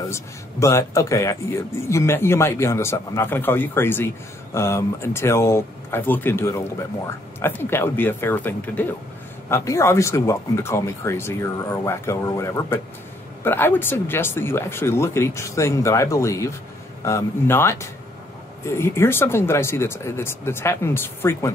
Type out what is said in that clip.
But okay, you might be onto something. I'm not going to call you crazy until I've looked into it a little bit more. I think that would be a fair thing to do. You're obviously welcome to call me crazy or wacko or whatever, but I would suggest that you actually look at each thing that I believe. Here's something that I see that's happens frequently.